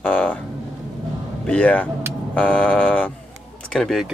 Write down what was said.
But yeah, it's gonna be a